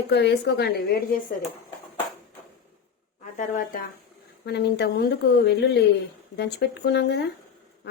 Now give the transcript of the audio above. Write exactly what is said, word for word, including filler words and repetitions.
ఎక్కువ వేసుకోకండి, వేడి చేస్తుంది. ఆ తర్వాత మనం ఇంత ముందుకు వెల్లుల్లి దంచి పెట్టుకున్నాం కదా.